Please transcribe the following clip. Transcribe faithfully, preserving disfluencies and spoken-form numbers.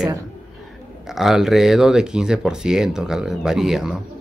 Alrededor de quince por ciento varía, ¿no?